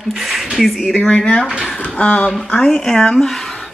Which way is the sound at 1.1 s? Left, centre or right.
Centre.